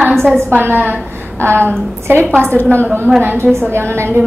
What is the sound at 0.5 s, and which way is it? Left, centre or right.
Speech, right.